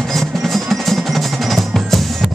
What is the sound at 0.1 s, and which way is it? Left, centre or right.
Music, centre.